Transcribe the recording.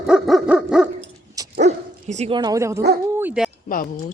হিসি করো না, ওই দেখো তো, ওই দেখ বাবু।